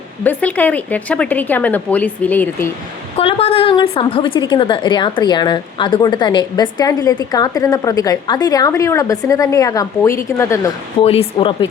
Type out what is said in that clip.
ബസ്സിൽ കയറി രക്ഷപ്പെട്ടിരിക്കാമെന്ന് പോലീസ് വിലയിരുത്തി. കൊലപാതകങ്ങൾ സംഭവിച്ചിരിക്കുന്നത് രാത്രിയാണ്. അതുകൊണ്ട് തന്നെ ബസ് സ്റ്റാൻഡിലെത്തി കാത്തിരുന്ന പ്രതികൾ അതിരാവിലെയുള്ള ബസ്സിന് തന്നെയാകാം പോയിരിക്കുന്നതെന്നും പോലീസ് ഉറപ്പിച്ചു.